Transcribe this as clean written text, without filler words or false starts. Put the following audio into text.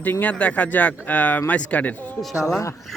দেখা যাক মাইজকাটির। শালা।